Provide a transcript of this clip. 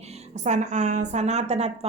సనాతనత్వ.